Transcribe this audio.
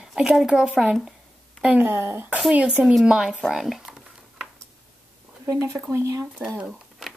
I got a girlfriend, and Cleo's gonna be my friend. We were never going out, though.